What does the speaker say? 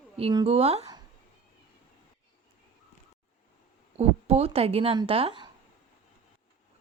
ఇంగువ, ఉప్పు తగినంత.